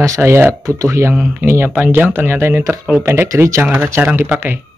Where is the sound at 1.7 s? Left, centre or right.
Right.